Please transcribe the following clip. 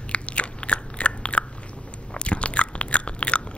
(no speech)